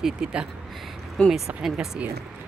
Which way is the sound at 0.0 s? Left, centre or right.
Centre.